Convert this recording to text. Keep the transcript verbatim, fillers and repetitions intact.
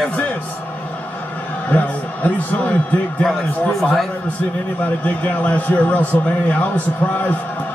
This. Yeah, we saw him dig down as deep as I've ever seen anybody dig down last year at WrestleMania. I was surprised.